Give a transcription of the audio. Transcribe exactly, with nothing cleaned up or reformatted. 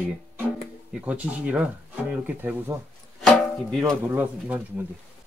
이게 이 거치식이라 그냥 이렇게 대고서 이렇게 밀어 눌러서만 주면 돼.